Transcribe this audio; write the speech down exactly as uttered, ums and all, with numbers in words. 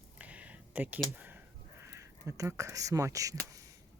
Таким. А так смачно.